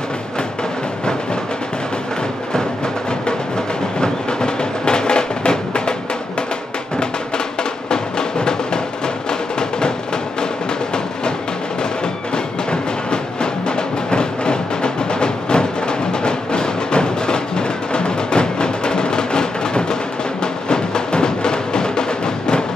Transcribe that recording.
(no speech)